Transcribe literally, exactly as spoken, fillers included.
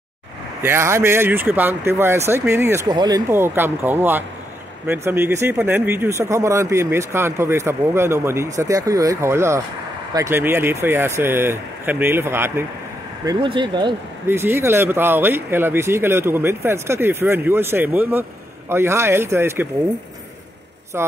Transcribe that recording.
Ja, hej med jer, Jyske Bank. Det var altså ikke meningen, jeg skulle holde inde på Gammel Kongevej. Men som I kan se på den anden video, så kommer der en B M S-kran på Vesterbrogade nummer ni, så der kan I jo ikke holde og reklamere lidt for jeres øh, kriminelle forretning. Men uanset hvad, hvis I ikke har lavet bedrageri, eller hvis I ikke har lavet dokumentfalsk, så kan I føre en jurissag mod mig, og I har alt, hvad I skal bruge. Så.